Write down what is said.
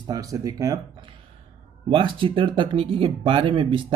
विस्तार से देखें। अब वाष्प चित्रण तकनीकी के बारे में विस्तार।